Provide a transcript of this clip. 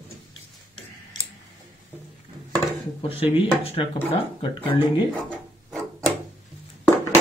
ऊपर से भी एक्स्ट्रा कपड़ा कट कर लेंगे।